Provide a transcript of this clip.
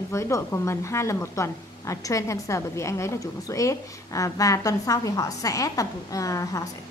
Với đội của mình hai lần một tuần. Train themselves, bởi vì anh ấy là chủ ngữ số ít. Và tuần sau thì họ sẽ tập.